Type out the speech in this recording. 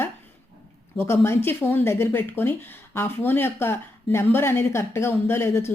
ఒక మంచి ఫోన్ దగ్గర పెట్టుకొని ఆ ఫోన్ యొక్క నెంబర్ అనేది కరెక్ట్గా ఉందో లేదో.